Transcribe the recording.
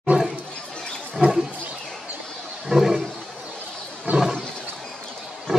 (no speech)